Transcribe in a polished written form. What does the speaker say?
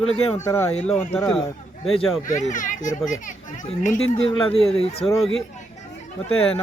ಒಂಥರ ಎಲ್ಲೋ ಒಂಥರ ಬೇಜವಾಬ್ದಾರಿ ಇದೆ ಇದ್ರ ಬಗ್ಗೆ. ಇನ್ನು ಮುಂದಿನ ದಿನಗಳಲ್ಲಿ ಅದು ಸರೋಗಿ ಮತ್ತು.